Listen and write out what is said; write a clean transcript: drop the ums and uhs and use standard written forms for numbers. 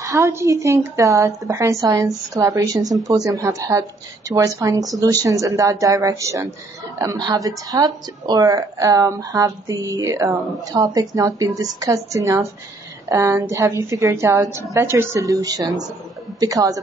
How do you think that the Bahrain Science Collaboration Symposium have helped towards finding solutions in that direction? Have it helped, or have the topic not been discussed enough, and have you figured out better solutions because of